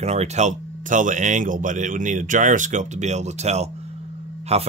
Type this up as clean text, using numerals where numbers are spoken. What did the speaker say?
Can already tell the angle, but it would need a gyroscope to be able to tell how